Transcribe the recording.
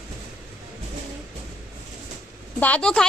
दादू खा।